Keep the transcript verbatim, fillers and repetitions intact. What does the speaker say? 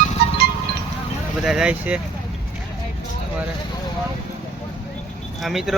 બધા જાય છે અમારે આ મિત્રો.